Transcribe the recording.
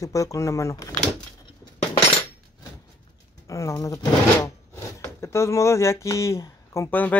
Si puedo con una mano. No, no se puede. De todos modos, ya aquí, como pueden ver,